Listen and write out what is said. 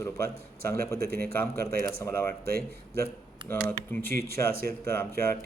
स्वरूपात चांगल्या पद्धतीने काम करता येईल असं मला वाटतं आहे. जर तुमची इच्छा असेल तर आमच्या.